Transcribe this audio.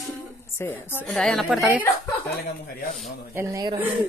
Sí, ahí en la puerta, ¿bien? Salen a mujerear, no, no. El negro.